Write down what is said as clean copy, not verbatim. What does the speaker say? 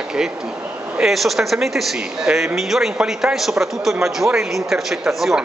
Sacchetti? Sostanzialmente sì, migliore in qualità e soprattutto maggiore l'intercettazione.